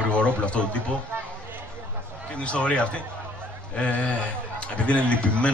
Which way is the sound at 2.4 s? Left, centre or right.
Left.